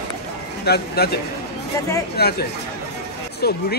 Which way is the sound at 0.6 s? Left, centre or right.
Left.